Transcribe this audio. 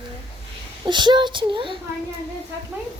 Işığı açın ya. Hep aynı yerlere takmayın.